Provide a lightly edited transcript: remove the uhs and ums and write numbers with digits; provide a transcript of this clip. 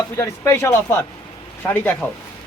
পূজার special offer. Sari দেখাও।